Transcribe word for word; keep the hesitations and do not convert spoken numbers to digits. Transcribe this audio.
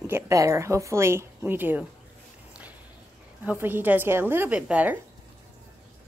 Get better. Hopefully we do. Hopefully he does get a little bit better.